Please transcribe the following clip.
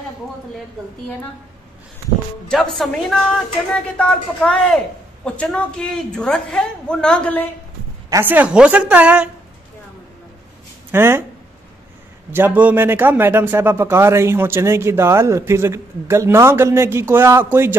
बहुत लेट गलती है ना। तो जब समीना चने की दाल पकाए और चनों की जरूरत है वो ना गले, ऐसे हो सकता है? क्या मतलब? हैं? जब मैंने कहा मैडम साहबा पका रही हो चने की दाल, फिर ना गलने की कोई।